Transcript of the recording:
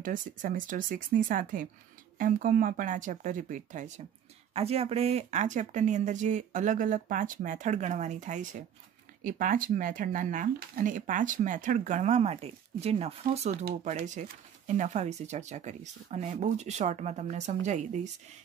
Semester 6ની સાથે એમકોમમાં પણ આ ચેપ્ટર રિપીટ થાય છે. આજે આપણે આ ચેપ્ટરની અંદર જે અલગ અલગ પાંચ મેથડ ગણવાની થાય છે, એ પાંચ મેથડના નામ અને એ પાંચ મેથડ ગણવા માટે જે નફો શોધવો પડે છે એ નફા વિશે ચર્ચા કરીશું અને બહુ જ શોર્ટમાં તમને સમજાવી દઈશ.